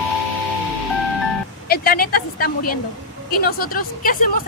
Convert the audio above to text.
El planeta se está muriendo. ¿Y nosotros qué hacemos?